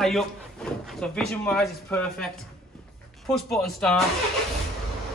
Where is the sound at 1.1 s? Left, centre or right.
Centre.